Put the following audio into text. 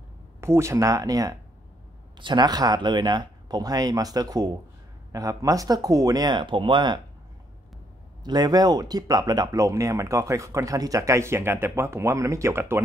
ผู้ชนะเนี่ย ชนะขาดเลยนะ ผมให้ Master Cool นะครับ Master Cool เนี่ยผมว่า เลเวลที่ปรับระดับลมเนี่ยมันก็ค่อนข้างที่จะใกล้เคียงกัน แต่ว่าผมว่ามันไม่เกี่ยวกับตัว